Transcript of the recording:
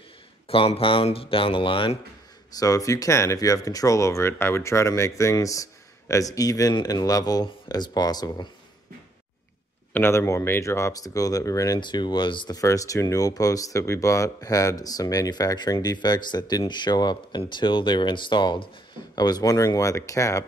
compound down the line. So if you have control over it, I would try to make things as even and level as possible. Another more major obstacle that we ran into was the first two newel posts that we bought had some manufacturing defects that didn't show up until they were installed. I was wondering why the cap